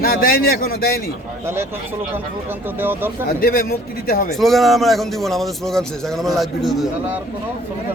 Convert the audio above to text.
না, দেয়নি, এখনো দেয়নি। তাহলে এখন স্লোগান ফ্লোগান তো দেওয়া দরকার। আর দেবে, মুক্তি দিতে হবে। স্লোগান আমরা এখন দিব না, আমাদের স্লোগান শেষ, এখন আমরা লাইভ ভিডিওতে যাবো। তাহলে আর কোনো স্লোগান।